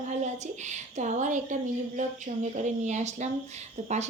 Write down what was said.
ভালো আছি। তো আবার একটা মিনি ব্লগ সঙ্গে করে নিয়ে আসলাম। তো পাশে।